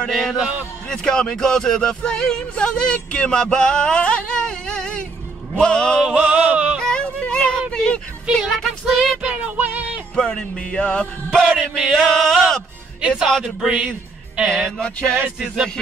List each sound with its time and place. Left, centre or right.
0.1 s a sound: centre
0.8 s speech: centre
5.6 s music: centre
6.1 s music: centre
6.8 s music: centre
7.7 s a sound: centre
8.3 s speech: centre
9.2 s music: centre
10.1 s music: centre
13.4 s a sound: centre
14.5 s music: centre
15.3 s speech: centre